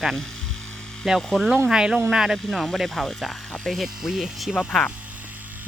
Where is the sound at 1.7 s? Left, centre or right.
Centre.